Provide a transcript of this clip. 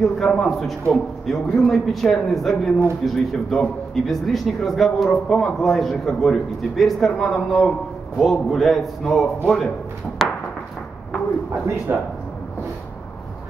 Карман сучком и угрюмый и печальный заглянул к ежихе в дом. И без лишних разговоров помогла ежиха горю. И теперь с карманом новым волк гуляет снова в поле. Отлично.